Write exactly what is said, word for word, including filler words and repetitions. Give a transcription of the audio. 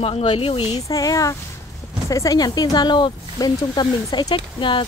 Mọi người lưu ý sẽ sẽ sẽ nhắn tin Zalo, bên trung tâm mình sẽ check.